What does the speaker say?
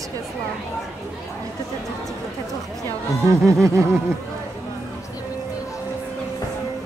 Esquece lá. Até estou arrepiada.